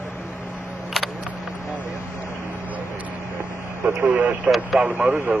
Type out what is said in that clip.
The three air start solid motors are